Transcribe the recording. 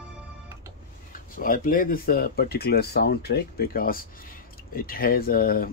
So I play this particular soundtrack because it has a